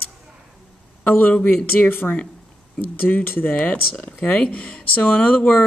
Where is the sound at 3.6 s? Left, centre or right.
Left.